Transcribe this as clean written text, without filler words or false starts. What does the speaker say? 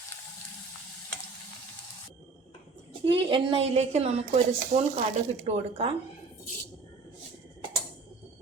ഈ എണ്ണയിലേക്ക് നമുക്കൊരു സ്പൂൺ കടുക് ഇട്ട് കൊടുക്കാം.